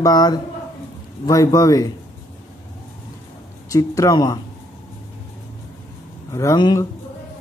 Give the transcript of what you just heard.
બાદ વૈભવે ચિત્રમાં રંગ.